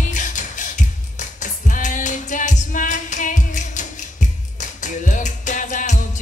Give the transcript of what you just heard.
Slightly touched my hand. You looked as I hoped.